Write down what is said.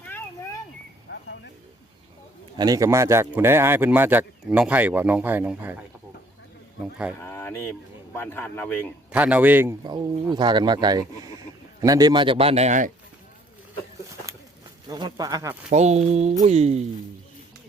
อันนี้ก็มาจากคุณได้อ้ายเพิ่นมาจากหน้องไผ่บ่น้องไผ่น้องไผ่ น้องไผ่ นี่บ้านธาตุนาเวง ท่านนาเวงโอ้พากันมาไกล อันนั้นเดมาจากบ้านไหนอ้าย น้องคนป่าครับ โอ้ย